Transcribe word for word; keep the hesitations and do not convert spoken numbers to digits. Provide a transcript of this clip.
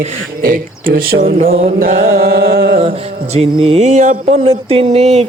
একটু শোনো না। যিনি আপন তিনি।